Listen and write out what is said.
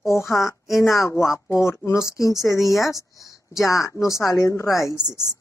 hoja en agua por unos 15 días, ya no salen raíces.